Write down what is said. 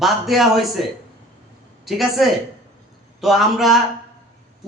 বাদ দেওয়া হয়েছে, ঠিক আছে? তো আমরা।